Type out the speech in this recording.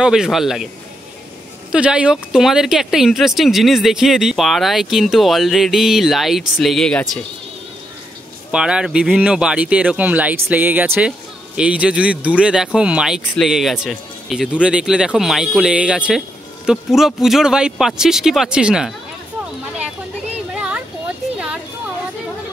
বেশ ভালো লাগে। তো যাই হোক, তোমাদেরকে একটা ইন্টারেস্টিং জিনিস দেখিয়ে দিই। পাড়ায় কিন্তু অলরেডি লাইটস লেগে গেছে, পাড়ার বিভিন্ন বাড়িতে এরকম লাইটস লেগে গেছে। এই যে যদি দূরে দেখো মাইকস লেগে গেছে, এই যে দূরে দেখলে দেখো মাইকও লেগে গেছে। তো পুরো পুজোর ভাইব পাচ্ছিস কি পাচ্ছিস না? মানে এখন থেকেই, মানে আর কদিন, আর তো আমাদের।